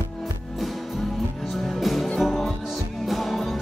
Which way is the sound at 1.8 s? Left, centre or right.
Centre.